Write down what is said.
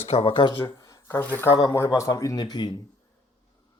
Kawa. Kożdy kawa mŏ chyba tam inny piyń.